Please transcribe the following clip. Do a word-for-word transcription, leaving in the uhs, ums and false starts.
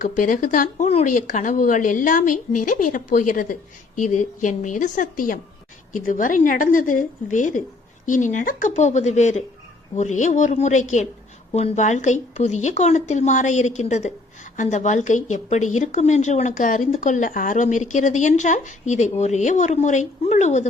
பிறகுதான் உன்னுடைய கனவுகள் எல்லாமே நிறைவேறப் போகிறது. இது என் மீது சத்தியம். இதுவரை நடந்தது வேறு, இனி நடக்கப் போவது வேறு. ஒரே ஒரு முறை கேள், உன் வாழ்க்கை புதிய கோணத்தில் மாற இருக்கின்றது. அந்த வாழ்க்கை எப்படி இருக்கும் என்று உனக்கு அறிந்து கொள்ள ஆர்வம் இருக்கிறது என்றால் இதை ஒரே ஒரு முறை முழுவதும்.